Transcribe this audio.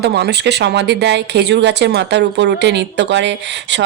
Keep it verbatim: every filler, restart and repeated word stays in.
মানুষকে সমাধি দেয়, খেজুর গাছের মাথার উপর উঠে নৃত্য করে।